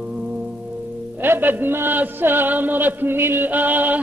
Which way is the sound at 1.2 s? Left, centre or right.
Right.